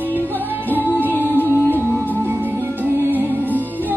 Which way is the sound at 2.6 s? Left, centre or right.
Right.